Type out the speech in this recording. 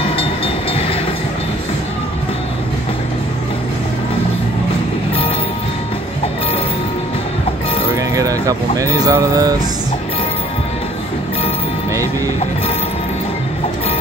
Are we gonna get a couple minis out of this? Maybe.